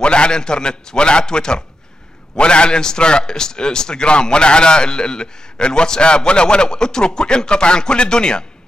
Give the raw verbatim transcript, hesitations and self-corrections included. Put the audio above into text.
ولا على الإنترنت ولا على تويتر ولا على الانستغرام ولا على الواتساب ولا ولا اترك، انقطع عن كل الدنيا.